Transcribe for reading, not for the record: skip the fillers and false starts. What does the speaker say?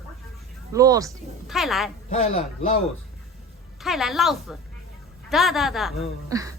Laos. 泰兰。 Thailand, Laos. 泰兰、劳斯，得得得。